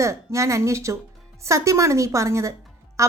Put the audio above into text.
ഞാൻ അന്വേഷിച്ചു. സത്യമാണ് നീ പറഞ്ഞത്.